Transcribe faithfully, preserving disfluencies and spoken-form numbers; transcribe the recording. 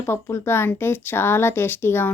పప్పులతో అంటే చాలా టేస్టీగా.